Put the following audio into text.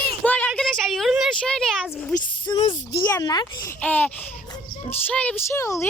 Bu arada arkadaşlar, yorumları şöyle yazmışsınız diyemem. Şöyle bir şey oluyor.